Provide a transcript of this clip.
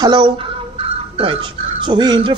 Hello, right. So we